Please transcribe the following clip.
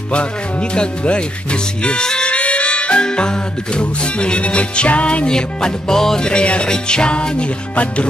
Пак никогда их не съесть. Под грустное мычание, под бодрое рычание, под.